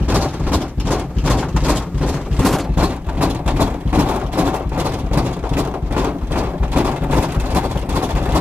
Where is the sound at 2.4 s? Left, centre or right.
Centre.